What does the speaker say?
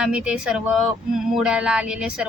आम्ही ते सर्व मोडायला आलेले सर्व.